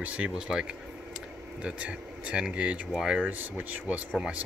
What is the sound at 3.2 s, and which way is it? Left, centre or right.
Speech, right.